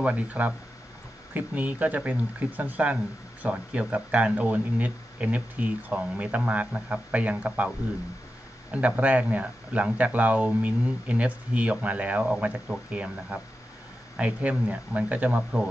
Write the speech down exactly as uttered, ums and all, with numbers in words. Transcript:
วัสดีครับ คลิปนี้ก็จะเป็นคลิปสั้นๆ สอนเกี่ยวกับการโอน เอ็น เอฟ ที ของ MetaMask นะครับ ไปยังกระเป๋าอื่น อันดับแรกเนี่ย หลังจากเรามิ้น เอ็น เอฟ ที ออกมาแล้วออกมาจากตัวเกมนะครับ ไอเทมเนี่ย มันก็จะมาโผล่